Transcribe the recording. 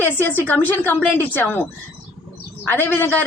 SC ST commission complaint ఇచ్చాము. అదేవిధంగా.